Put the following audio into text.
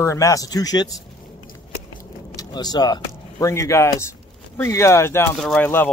In Massachusetts. Let's bring you guys down to the right level.